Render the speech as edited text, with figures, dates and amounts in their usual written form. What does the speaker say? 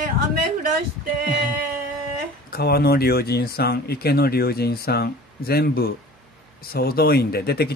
雨降らして。川の龍神さん、池の龍神さん、全部総動員で出てき。